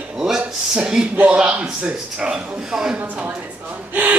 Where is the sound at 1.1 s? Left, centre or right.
Right.